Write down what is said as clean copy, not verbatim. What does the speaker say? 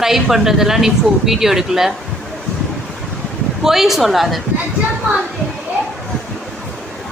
Fry பண்ணுறதெல்லாம் நீ video எடுக்கல? பொய் சொல்லாத. நிஜமாவே.